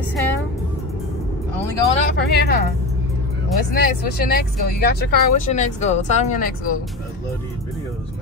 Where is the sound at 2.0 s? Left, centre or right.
Left.